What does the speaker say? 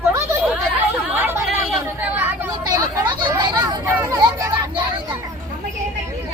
ಕೊಡೋದು, ಇವ್ರ ಕೈಲಿ ಮಾಡಬಾರ್ದು. ಇದನ್ನು. ಈ ಕೈಲಿ ಕೊಡೋದು, ಈ ಕೈಲಿ ಏನಿದೆ ಅನ್ಯಾಯ ಇದೆ.